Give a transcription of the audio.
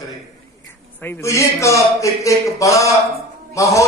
करेंगे। तो ये एक बड़ा माहौल।